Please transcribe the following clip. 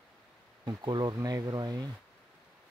Un color negro ahí.